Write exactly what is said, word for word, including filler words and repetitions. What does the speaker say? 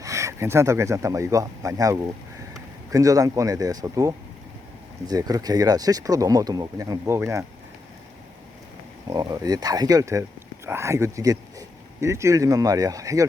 아, 괜찮다 괜찮다 막 이거 많이 하고, 근저당권에 대해서도 이제 그렇게 얘기를 하죠. 칠십 퍼센트 넘어도 뭐 그냥 뭐 그냥 어 이게 다 해결돼. 아, 이거 이게 일주일 뒤면 말이야 해결.